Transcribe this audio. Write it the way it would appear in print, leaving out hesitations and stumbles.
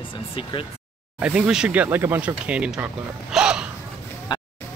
And secrets. I think we should get like a bunch of candy and chocolate.